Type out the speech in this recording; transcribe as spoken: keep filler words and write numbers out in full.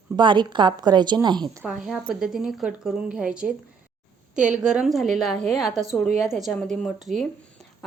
बारीक काप करायचे नाहीत. ह्या पद्धतीने कट करून घ्यायचे. तेल गरम झालेलं आहे, आता सोडूया त्याच्यामध्ये मटरी.